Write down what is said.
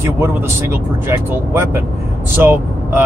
You would with a single projectile weapon. So